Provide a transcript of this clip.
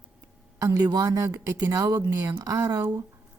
Ang liwanag ay tinawag niyang araw.